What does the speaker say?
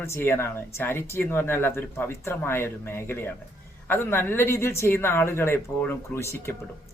ചെയ്യാനാണ്. ചാരിറ്റി എന്ന് പറഞ്ഞാൽ അതൊരു പവിത്രമായ ഒരു മേഖലയാണ്. അത് നല്ല രീതിയിൽ ചെയ്യുന്ന ആളുകളെ എപ്പോഴും ക്രൂശിക്കപ്പെടും.